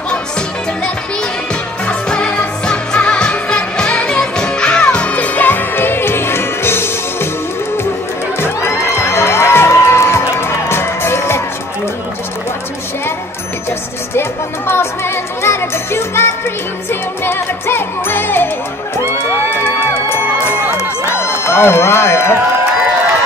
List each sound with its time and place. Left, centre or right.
1.9 s music: centre; by 7.2 s left
8.4 s music: left
14.7 s music: left
19.6 s music: left
21.1 s speech: left